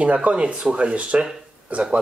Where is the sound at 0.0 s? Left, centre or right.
Right.